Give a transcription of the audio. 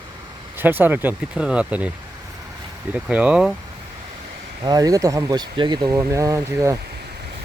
철사를 좀 비틀어 놨더니 이렇고요. 아, 이것도 한번 보십시오. 여기도 보면 지금.